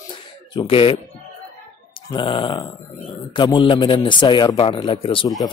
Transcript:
चूँकि कमुल्ला मिन निसाई अरबान, अल्लाह के रसूल का।